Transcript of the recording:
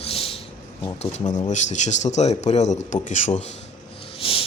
О, тут в мене, бачите, чистота і порядок поки що.